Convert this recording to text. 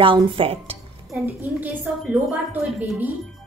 Brown fat. And in case of low birth weight baby,